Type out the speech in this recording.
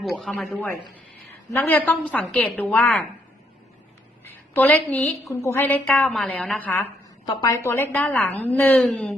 บวกเข้ามาด้วย นักเรียนต้องสังเกตดูว่า ตัวเลขนี้คุณครูให้เลข 9 มาแล้วนะคะ ต่อไปตัวเลขด้านหลัง 1